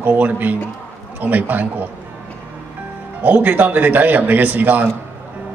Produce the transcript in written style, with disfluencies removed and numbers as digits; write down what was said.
過往裏邊，我未頒過。我好記得你哋第一日入嚟嘅時間。